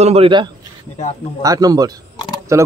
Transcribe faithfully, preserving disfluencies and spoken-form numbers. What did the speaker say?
নম্বর এটা? এটা আট নম্বর। আট নম্বর। চলো।